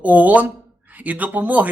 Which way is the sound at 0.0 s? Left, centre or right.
Right.